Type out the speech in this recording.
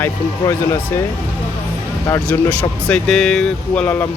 IPhone প্রয়োজন আছে, তার জন্য সবচাইতে কুয়ালালামপুর।